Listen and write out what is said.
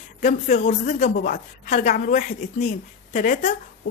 جنب في غرزتين جنب بعض. هرجع اعمل 1 2 3.